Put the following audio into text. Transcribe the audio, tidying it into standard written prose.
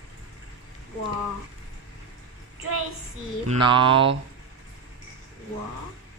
我最喜 No. 我。